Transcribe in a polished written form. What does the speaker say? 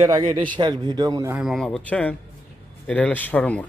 এর আগে এটাই শেষ ভিডিও মনে হয় মামা, বুঝছেন? এটা হলো সরমর।